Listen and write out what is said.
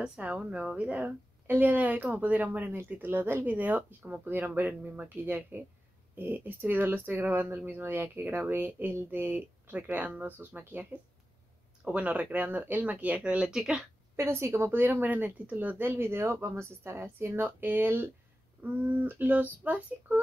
A un nuevo video. El día de hoy, como pudieron ver en el título del video y como pudieron ver en mi maquillaje, este video lo estoy grabando el mismo día que grabé el de recreando sus maquillajes. O bueno, recreando el maquillaje de la chica. Pero sí, como pudieron ver en el título del video, vamos a estar haciendo los básicos.